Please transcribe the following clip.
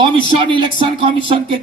Commission, election কমিশনকে।